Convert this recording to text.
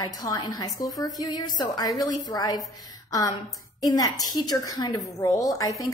I taught in high school for a few years, so I really thrive in that teacher kind of role. I think.